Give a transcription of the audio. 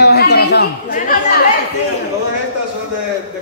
El corazón. Todas estas son de